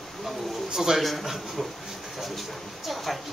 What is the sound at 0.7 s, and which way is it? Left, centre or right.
Speech, centre.